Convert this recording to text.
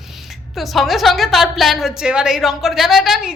তো সঙ্গে সঙ্গে তার প্ল্যান হচ্ছে এবার এই রং করে যেন এটা।